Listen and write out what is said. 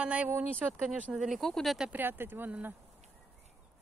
Она его унесет, конечно, далеко куда-то прятать. Вон она.